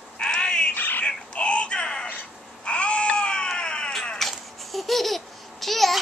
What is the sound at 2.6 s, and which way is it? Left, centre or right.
Baby cry, left.